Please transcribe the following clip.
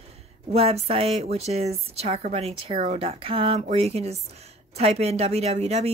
website, which is chakrabunnytarot.com, or you can just type in www.